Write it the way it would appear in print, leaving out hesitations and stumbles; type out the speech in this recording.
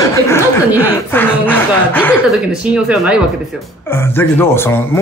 ってこの人に、なんか出てった時の信用性はないわけですよ。だけど、も